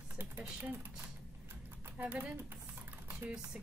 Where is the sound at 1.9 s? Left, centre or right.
Right.